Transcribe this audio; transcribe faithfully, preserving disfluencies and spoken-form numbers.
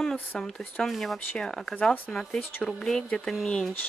Бонусом, то есть он мне вообще оказался на тысячу рублей где-то меньше.